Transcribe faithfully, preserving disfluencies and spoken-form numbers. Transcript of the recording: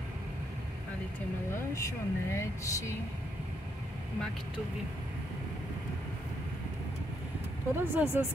Ali tem uma lanchonete. Maktub. Todas as